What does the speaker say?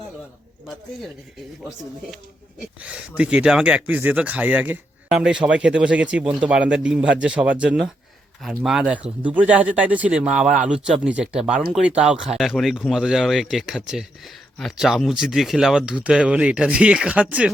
তুই কেটে আমাকে এক পিস দিয়ে তো খাই আগে। আমরা এই সবাই খেতে বসে গেছি। বোন তো বারান্দায় ডিম ভাজছে সবার জন্য। আর মা দেখো দুপুরে যা হচ্ছে তাই তো ছিলে, মা আবার আলুর চপ নিচে একটা, বারণ করি তাও খায়। এখন এই ঘুমাতে যাওয়ার আগে কেক খাচ্ছে, আর চামচ দিয়ে খেলে আবার ধুতে হয় বলে এটা দিয়ে খাচ্ছে।